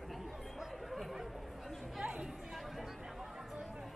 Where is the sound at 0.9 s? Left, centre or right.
Centre.